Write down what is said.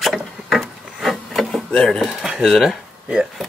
There it is, isn't it? Yeah.